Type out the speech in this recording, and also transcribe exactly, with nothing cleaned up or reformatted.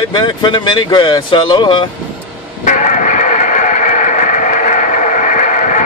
Back from the mini grass. Aloha.